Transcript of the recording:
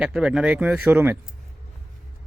Tractor भेटणारे एकमेव showroom आहेत.